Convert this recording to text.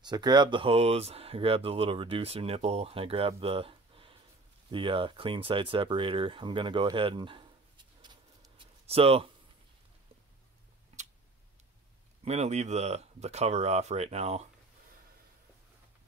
So I grabbed the hose, I grabbed the little reducer nipple, I grabbed the clean side separator. I'm gonna go ahead and, so I'm gonna leave the cover off right now.